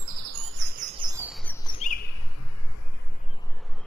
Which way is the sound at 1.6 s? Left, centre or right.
Left.